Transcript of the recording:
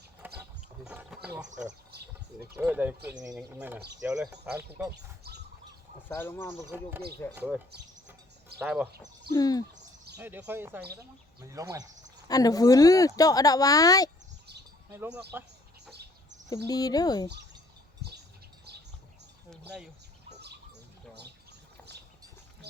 นี่วะ เออ ได้เป็นนี่ นี่แม่น่ะ เดี๋ยวเลย สายถูกต้อง สายลงมามันก็ยกเยกแท้ เลย ตายบ่ เฮ้ย เดี๋ยวค่อยใส่ก็ได้มั้ง มันล้มไง อันเดอฝืนเจาะดอกไว้ ไม่ล้มหรอกไป จะดีเด้อ เออ ได้อยู่